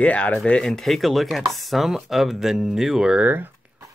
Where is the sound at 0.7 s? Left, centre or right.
Centre.